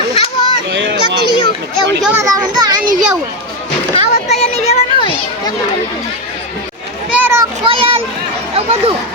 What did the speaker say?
ખાવો ચકલીયું એવું જોવા જવાનું તો આની જેવું ખાવો તો એની જેવાનું હોય, ચકલીયું, પેરો, કોયલ એવું બધું.